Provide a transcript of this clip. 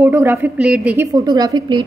Photographic plate देखिए, photographic plate.